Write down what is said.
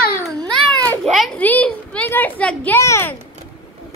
I will never get these figures again.